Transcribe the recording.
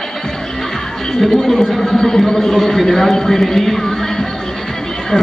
Segundo lugar, 5 kilómetros general femenil.